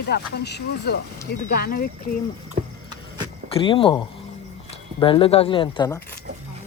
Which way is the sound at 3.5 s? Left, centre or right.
Centre.